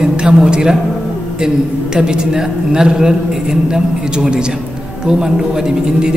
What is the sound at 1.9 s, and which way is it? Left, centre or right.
A man's voice, centre.